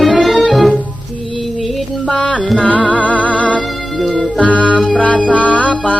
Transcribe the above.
ชีวิตบ้านนา อยู่ตามประสาป่